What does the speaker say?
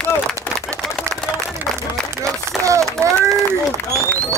Yes, sir, Wayne.